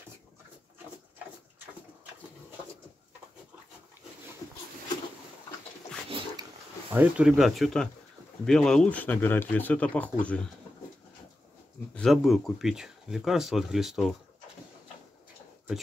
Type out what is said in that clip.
А эту, ребят, что-то белая лучше набирает вес, это похуже. Забыл купить лекарство от глистов.